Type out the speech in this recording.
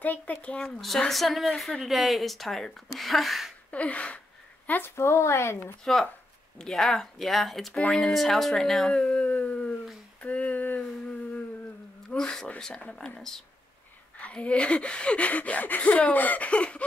Take the camera. So the sentiment for today is tired. That's boring. So, yeah, it's boring in this house right now. Boo. Boo. Slow descent into madness. Yeah, so.